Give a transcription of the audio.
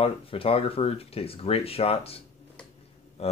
photographer, takes great shots.